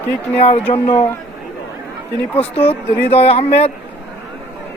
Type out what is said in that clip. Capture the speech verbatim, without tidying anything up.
Kick নেওয়ার জন্য তিনি প্রস্তুত হৃদয় আহমেদ।